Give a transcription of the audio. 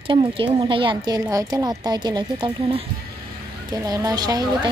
Coj mus ces wb mus hlais yam ces lawv coj los taws ces lawv thiaj tau luag na. Ces lawv los saib wb.